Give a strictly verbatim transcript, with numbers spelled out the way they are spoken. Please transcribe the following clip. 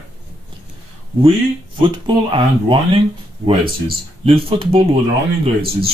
We football and running races، لل football وال running races.